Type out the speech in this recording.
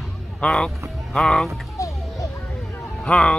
Honk, honk, honk.